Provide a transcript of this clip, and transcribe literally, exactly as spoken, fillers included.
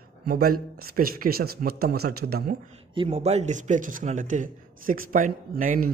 Mobile specifications మొత్తం ఒకసారి చూద్దాము. ఈ మొబైల్ డిస్ప్లే చూసుకున్నట్లయితే six point nine.